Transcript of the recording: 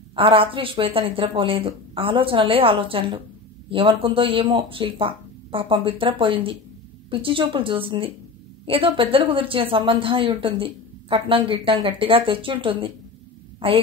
ఆ రాత్రి శ్వేత నిద్రపోలేదు. ఆలోచనలే ఆలోచనలు. ఏమనుకుందో ఏమో శిల్ప పాపం బిత్రపోయింది. పిచ్చి చూపులు చూసింది. ఏదో పెద్దలు కుదిర్చిన సంబంధం అయి ఉంటుంది. కట్నం గిట్నం గట్టిగా తెచ్చి ఉంటుంది. అయ్య.